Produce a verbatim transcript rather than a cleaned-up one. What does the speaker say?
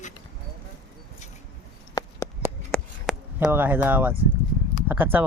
हे बघा ह्याचा आवाज, हा कच्चा.